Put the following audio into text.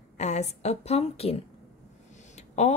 as a pumpkin.